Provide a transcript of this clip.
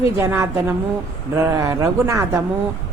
జనార్దనము, రఘునాథము.